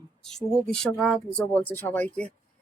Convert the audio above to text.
শুভ বিশ্বকর্মা পুজো বলছে সবাইকে।